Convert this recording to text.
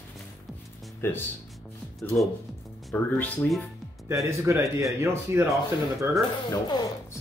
This little burger sleeve. That is a good idea. You don't see that often in the burger. Nope.